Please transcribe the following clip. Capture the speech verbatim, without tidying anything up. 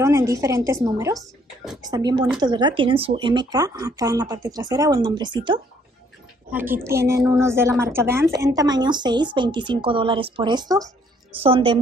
En diferentes números. Están bien bonitos, ¿verdad? Tienen su M K acá en la parte trasera o el nombrecito. Aquí tienen unos de la marca Vans en tamaño seis, veinticinco dólares por estos. Son de